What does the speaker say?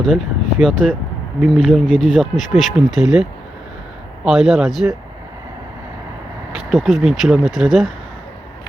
Model. Fiyatı 1 milyon 765 bin TL. Aile aracı 49 bin kilometrede.